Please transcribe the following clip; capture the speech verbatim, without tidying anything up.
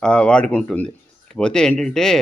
వాడుకుంటుంది. కాకపోతే ఏంటంటే.